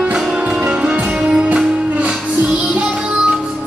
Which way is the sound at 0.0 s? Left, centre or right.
Centre.